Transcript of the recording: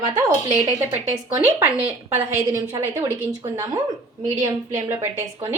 తర్వాత ఓ ప్లేట్ అయితే పెట్టేసుకొని 15 నిమిషాలు అయితే ఉడికించుకుందాము మీడియం ఫ్లేమ్లో పెట్టేసుకొని.